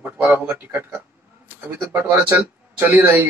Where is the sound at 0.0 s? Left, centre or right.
Right.